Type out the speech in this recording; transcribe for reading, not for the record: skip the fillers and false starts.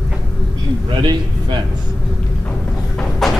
Ready, fence.